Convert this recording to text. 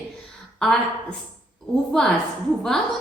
А у вас бувало